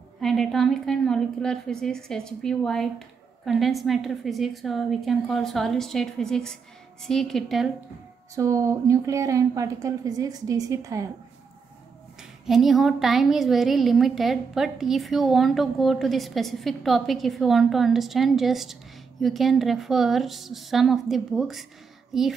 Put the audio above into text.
And atomic and molecular physics, H.B. White. Condensed matter physics, we can call solid state physics, C. Kittel. So nuclear and particle physics, D.C. Thiel. Anyhow, time is very limited, but if you want to go to the specific topic, if you want to understand, just you can refer some of the books. If